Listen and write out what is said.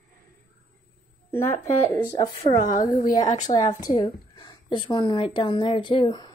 And that pet is a frog. We actually have two. There's one right down there too.